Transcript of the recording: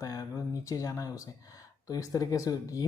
है, अगर नीचे जाना है उसे, तो इस तरीके से।